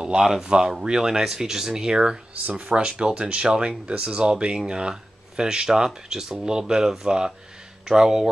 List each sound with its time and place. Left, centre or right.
0.0 s speech: centre